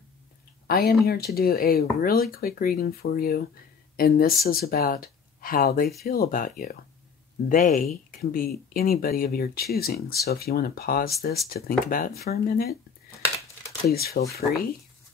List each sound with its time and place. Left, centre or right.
0.7 s speech: left
13.8 s speech: left